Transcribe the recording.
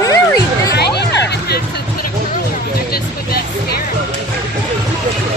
Very, they I didn't even have to put a curler on. I just put mascara.